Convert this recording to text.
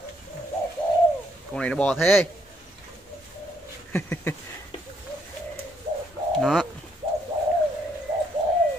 Con này nó bò thế. Đó.